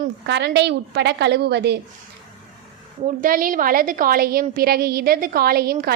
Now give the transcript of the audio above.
கரண்டை உட்பட கழுவுவது. முதலில் வலது காலையும் பிறகு இடது காலையும்.